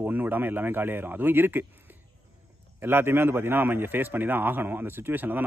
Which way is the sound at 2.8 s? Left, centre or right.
Right.